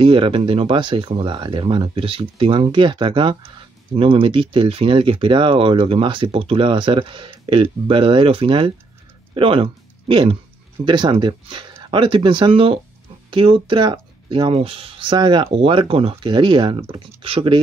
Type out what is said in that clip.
Y de repente no pasa y es como, dale, hermano, pero si te banqué hasta acá, no me metiste el final que esperaba o lo que más se postulaba a ser el verdadero final. Pero bueno, bien, interesante. Ahora estoy pensando qué otra, digamos, saga o arco nos quedaría, porque yo creí.